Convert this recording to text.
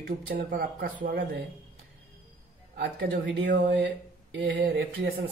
YouTube channel पर आपका स्वागत है। आज का जो वीडियो है ये है रेफ्रिजरेशन।